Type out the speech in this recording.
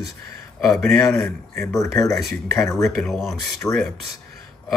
Banana and bird of paradise, you can kind of rip it along strips.